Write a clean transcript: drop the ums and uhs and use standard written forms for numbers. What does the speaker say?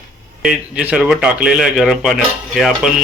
हे जे सर्व टाकलेलं आहे गरम पाण्यात, हे आपण.